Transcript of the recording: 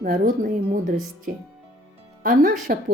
Народної мудрості. А наша